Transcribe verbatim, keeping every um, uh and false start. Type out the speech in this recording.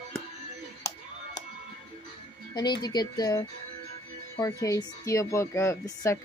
I need to get the four K steelbook of the second.